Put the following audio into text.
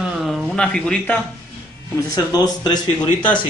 Una figurita, comencé a hacer dos, tres figuritas.